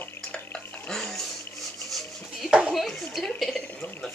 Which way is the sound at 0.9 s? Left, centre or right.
Centre.